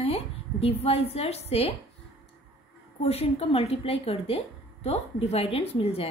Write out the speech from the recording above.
है, डिवाइजर से क्वोशेंट का मल्टीप्लाई कर दे तो डिवाइडेंड्स मिल जाए।